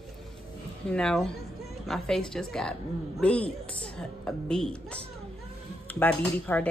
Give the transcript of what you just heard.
You know, my face just got beat by Beauty Pardé.